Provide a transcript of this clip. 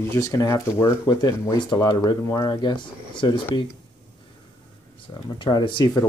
You're just going to have to work with it and waste a lot of ribbon wire, I guess, so to speak. So I'm going to try to see if it'll